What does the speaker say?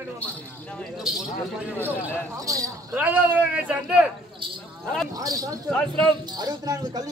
ராதாபுரம் சார்ந்து சாஸ்திரம் 64 கல்வி.